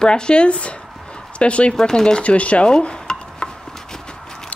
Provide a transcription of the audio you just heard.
Brushes, especially if Brooklyn goes to a show.